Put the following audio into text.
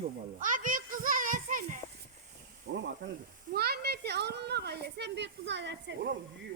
Vallahi. Abi büyük kıza versene. Oğlum atarız. Muhammed'e oğluma koyuyor. Sen büyük kıza versene. Oğlum.